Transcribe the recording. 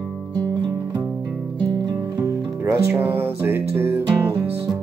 The restaurant has 8 tables.